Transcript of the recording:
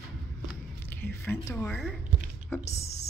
Okay, front door. Oops.